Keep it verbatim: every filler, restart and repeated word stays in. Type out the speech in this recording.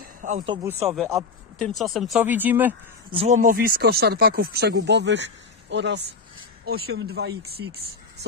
Autobusowy, a tymczasem co widzimy? Złomowisko szarpaków przegubowych oraz osiem dwa X X.